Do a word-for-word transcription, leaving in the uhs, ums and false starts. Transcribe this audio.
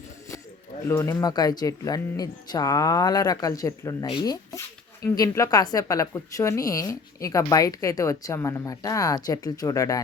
నిమ్మకాయ చెట్లు, అన్ని చాలా రకాల చెట్లు ఉన్నాయి. ఇంక ఇంట్లో కాసేపు అలా కూర్చొని ఇక బయటకైతే వచ్చామన్నమాట చెట్లు చూడడానికి.